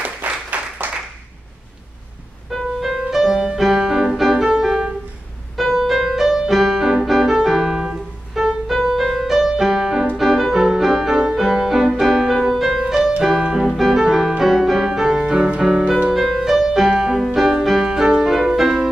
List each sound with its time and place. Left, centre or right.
0.0 s applause: right
2.5 s music: centre
9.0 s music: centre
13.7 s music: centre; by 15.6 s right
16.1 s music: centre